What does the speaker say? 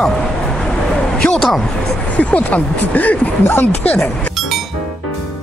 ひょうたんひょうたんってなんでやねん。